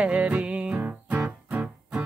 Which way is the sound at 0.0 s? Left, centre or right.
Centre.